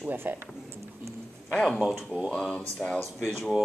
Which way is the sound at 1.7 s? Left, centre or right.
Centre.